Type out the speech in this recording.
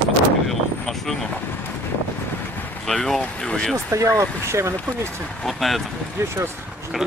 Открыл машину, завел и уехал. Машина стояла плечами на каком месте? Вот на этом. Где сейчас?